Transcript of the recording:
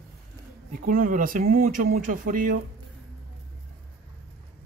Disculpen, pero hace mucho, mucho frío.